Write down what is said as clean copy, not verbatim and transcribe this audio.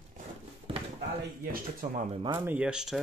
Dalej jeszcze co mamy? Mamy jeszcze